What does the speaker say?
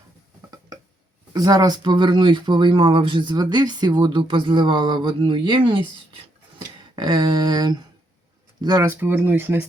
Зараз поверну їх, повиймала вже з води, всі воду позливала в одну ємність. Зараз поверну їх на